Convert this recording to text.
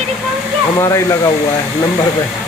हमारा ही लगा हुआ है नंबर पे।